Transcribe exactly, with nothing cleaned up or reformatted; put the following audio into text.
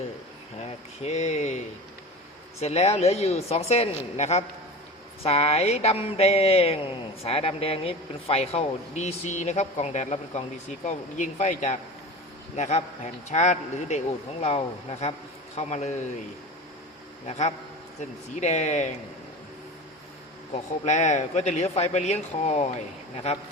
โอเค เสร็จแล้วเหลืออยู่ สอง เส้นนะครับ สายดำแดง สายดำแดงนี้เป็นไฟเข้า DC นะครับกล่องแดดเราเป็นกล่อง DC ก็ยิงไฟจากนะครับแผ่นชาร์จหรือไดโอดของเรานะครับ เข้ามาเลยนะครับเส้นสีแดง ก็ครบแล้วก็จะเหลือไฟไปเลี้ยงคอยนะครับ